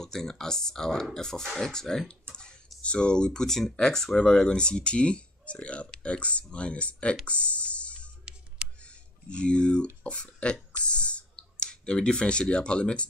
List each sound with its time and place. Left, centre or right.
0.0 s speech: centre; by 7.2 s left
7.2 s music: left
10.0 s speech: left